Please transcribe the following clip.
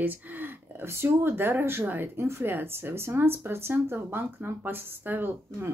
Все дорожает, инфляция. 18% банк нам поставил.